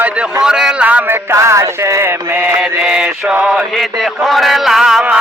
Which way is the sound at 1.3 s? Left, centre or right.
Right.